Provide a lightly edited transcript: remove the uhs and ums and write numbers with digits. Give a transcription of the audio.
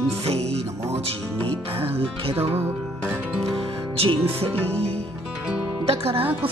生の文字に合うけど、人生だからこそ。